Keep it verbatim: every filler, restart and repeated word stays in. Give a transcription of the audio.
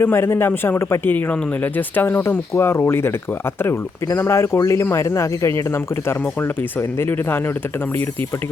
ഒരു മരുന്നിന്റെ അംശം അങ്ങോട്ട് പറ്റിയിരിക്കണമെന്നൊന്നുമില്ല, ജസ്റ്റ് അതിനോട്ട് മുക്കുക, റോൾ ചെയ്തെടുക്കുക, അത്രേ ഉള്ളൂ. പിന്നെ നമ്മൾ ആ ഒരു കൊള്ളിയിൽ മരുന്നാക്കി കഴിഞ്ഞിട്ട് നമുക്കൊരു തെർമോക്കോളിന്റെ പീസോ എന്തെങ്കിലും ഒരു സാധനം എടുത്തിട്ട് നമ്മൾ ഈ ഒരു തീപ്പെട്ടി.